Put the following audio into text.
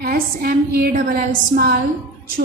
SMALL small.